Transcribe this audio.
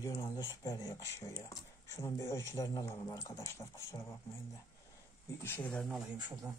Halde süper yakışıyor ya. Şunun bir ölçülerini alalım arkadaşlar. Kusura bakmayın da. Bir şeylerini alayım şuradan.